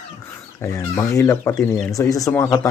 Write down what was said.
Ayan, bang ilap pati niyan. So, isa sa mga